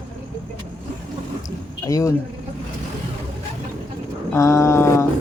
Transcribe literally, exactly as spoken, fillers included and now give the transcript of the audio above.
Ayun. Ah...